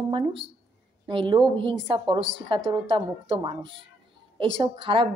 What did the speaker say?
মানুষ, না লোভ হিংসা পরশ্রীকাতরতা মুক্ত মানুষ? এইসব খারাপ।